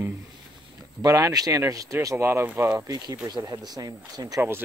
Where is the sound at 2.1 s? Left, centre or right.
Right.